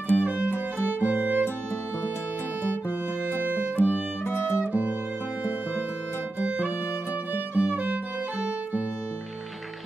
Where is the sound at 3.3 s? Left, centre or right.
Right.